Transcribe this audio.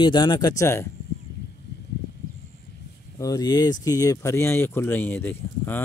ये दाना कच्चा है और ये इसकी ये फरियाँ ये खुल रही हैं, देखें। हाँ।